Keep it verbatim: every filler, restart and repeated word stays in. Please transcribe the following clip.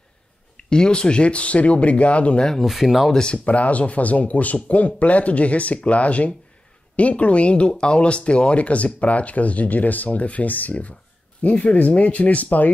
E o sujeito seria obrigado, né, no final desse prazo, a fazer um curso completo de reciclagem, incluindo aulas teóricas e práticas de direção defensiva. Infelizmente, nesse país,